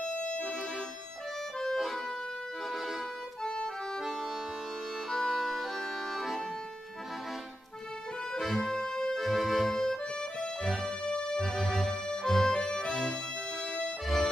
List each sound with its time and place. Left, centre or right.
1.6 s accordion: centre
3.4 s accordion: left
5.1 s accordion: centre
8.5 s organ: centre
9.2 s music: centre
11.1 s music: centre
11.4 s music: centre
14.0 s accordion: centre